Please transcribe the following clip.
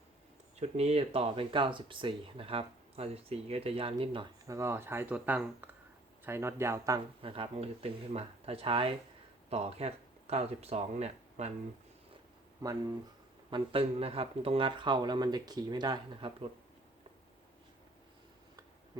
ชุดนี้จะต่อเป็น 94 นะครับ 94 ก็จะยานนิดหน่อย แล้วก็ใช้ตัวตั้ง ใช้น็อตยาวตั้งนะครับ มันก็จะตึงขึ้นมา ถ้าใช้ต่อแค่ 92 เนี่ย มันตึงนะครับ มันต้องงัดเข้าแล้วมันจะขี่ไม่ได้นะครับรถ